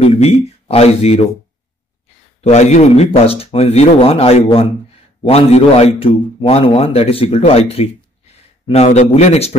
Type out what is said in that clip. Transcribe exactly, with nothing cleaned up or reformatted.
Will be I zero. So I zero will be passed. When zero one I one, one zero I two, one one, that is equal to I three. Now the Boolean expression.